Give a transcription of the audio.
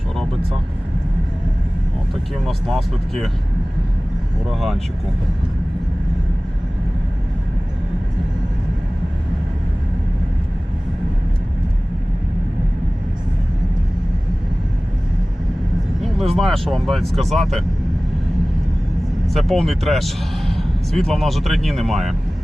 Що робиться? Отакі в нас наслідки ураганчику. Ну, не знаю, що вам навіть сказати. Це повний треш. Світла в нас вже 3 дні немає.